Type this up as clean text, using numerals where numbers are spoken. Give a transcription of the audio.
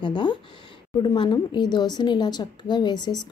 కదా. ఇప్పుడు మనం ఈ దోశని ఇలా చక్కగా వేసేసుకుని.